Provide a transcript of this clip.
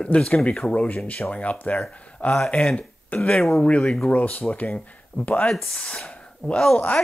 There's going to be corrosion showing up there. And they were really gross looking, but well, I